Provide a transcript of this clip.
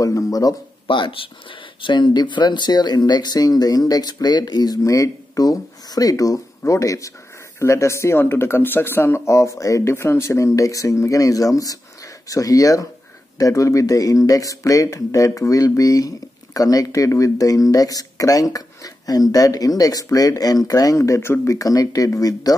Number of parts. So in differential indexing, the index plate is made to free to rotate. So let us see on to the construction of a differential indexing mechanisms. So here that will be the index plate that will be connected with the index crank, and that index plate and crank that should be connected with the